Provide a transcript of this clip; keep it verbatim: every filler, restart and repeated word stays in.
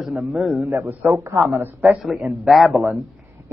And the moon that was so common, especially in Babylon.